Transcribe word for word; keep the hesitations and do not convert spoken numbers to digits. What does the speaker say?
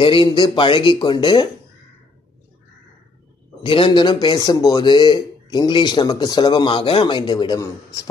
தெரிந்து பழகிக்கொண்டு தினம் தினம் பேசும்போது இங்கிலீஷ் நமக்கு சுலபமாக அமைந்துவிடும்.